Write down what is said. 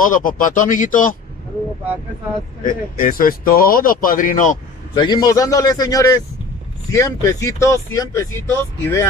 Todo, papá. ¿Tu amiguito? Saludos para casa. Eso es todo, padrino. Seguimos dándole, señores. 100 pesitos, 100 pesitos. Y vean.